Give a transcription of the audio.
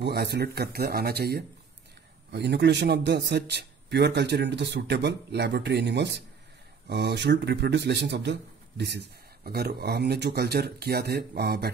वो आइसोलेट करते आना चाहिए। Inoculation of the such pure culture into the suitable laboratory animals should reproduce lesions of the disease. अगर हमने जो कल्चर किया थे।